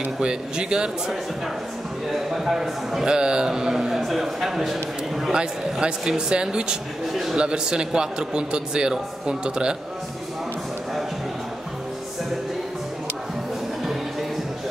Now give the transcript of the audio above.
GHz. Ice Cream Sandwich, la versione 4.0.3.